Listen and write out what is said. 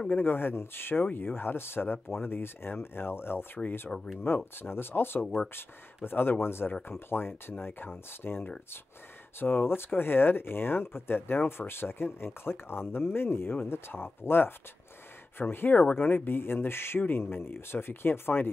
I'm going to go ahead and show you how to set up one of these MLL3s or remotes. Now this also works with other ones that are compliant to Nikon standards. So let's go ahead and put that down for a second and click on the menu in the top left. From here, we're going to be in the shooting menu. So if you can't find it,